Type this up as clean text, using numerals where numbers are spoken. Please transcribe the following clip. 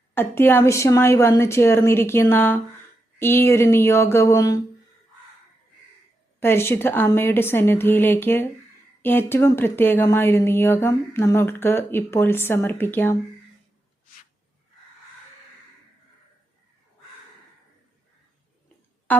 അത്യാവശ്യമായി വന്നു ചേർന്നിരിക്കുന്ന ഈ ഒരു നിയോഗവും പരിശുദ്ധ അമ്മയുടെ സന്നിധിയിലേക്ക് ഏറ്റവും പ്രത്യേകമായൊരു നിയോഗം നമ്മൾക്ക് ഇപ്പോൾ സമർപ്പിക്കാം.